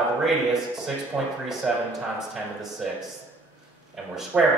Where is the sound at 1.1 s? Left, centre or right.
Centre.